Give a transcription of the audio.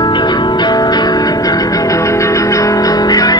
(no speech)